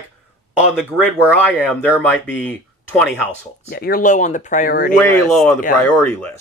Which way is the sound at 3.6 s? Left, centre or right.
Left.